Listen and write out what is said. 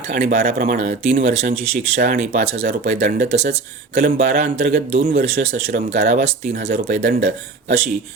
आणि 12 प्रमाणे 3 वर्षांची शिक्षा आणि 5,000 रुपये दंड, तसंच कलम 12 अंतर्गत 2 वर्ष सश्रम कारावास, 3,000 रुपये दंड अशी.